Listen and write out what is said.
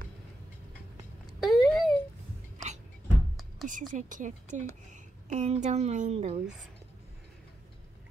This is a character, and don't mind those.